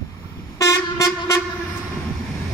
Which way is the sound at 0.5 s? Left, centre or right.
Left.